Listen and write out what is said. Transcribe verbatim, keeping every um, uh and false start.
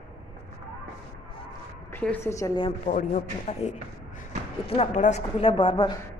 फिर से चले हम पौड़ियों पे। अरे इतना बड़ा स्कूल है, बार बार।